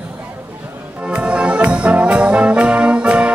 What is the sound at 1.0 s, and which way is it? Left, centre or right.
Brass instrument, centre.